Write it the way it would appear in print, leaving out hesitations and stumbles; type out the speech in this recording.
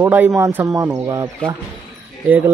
थोड़ा ही मान सम्मान होगा आपका। 1।